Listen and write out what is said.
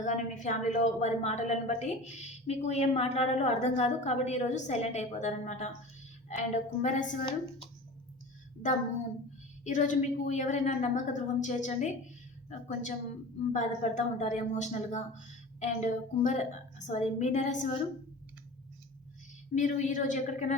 కానీ మీ ఫ్యామిలీలో వారి మాటలను బట్టి మీకు ఏం మాట్లాడాలో అర్థం కాదు. కాబట్టి ఈరోజు సైలెంట్ అయిపోతారనమాట. అండ్ కుంభరాశి వారు, the moon. ఈరోజు మీకు ఎవరైనా నమ్మక ద్రోహం చేయొచ్చండి, కొంచెం బాధపడుతూ ఉంటారు ఎమోషనల్గా. అండ్ మీనరాశి వారు, మీరు ఈరోజు ఎక్కడికైనా